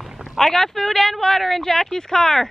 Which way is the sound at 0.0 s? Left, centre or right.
Centre.